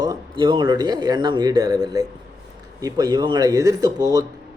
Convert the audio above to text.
இவங்களுடைய எண்ணம் ஈடேறவில்லை. இப்போ இவங்களை எதிர்த்து.